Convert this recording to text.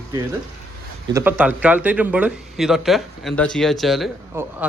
ചെയ്ത് ഇതിപ്പോൾ തൽക്കാലത്തേക്ക് നമ്മൾ ഇതൊക്കെ എന്താ ചെയ്യുക വെച്ചാൽ.